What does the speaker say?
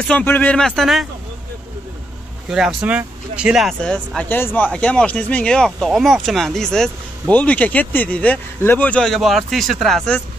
So'm pul bermasdan a? Ko'ryapsizmi? Kelasiz, aka, mashinangiz menga yoqdi, olmoqchiman deysiz. Bo'ldi uka, ketdik deydi. Любой joyga borib tekshirtirasiz.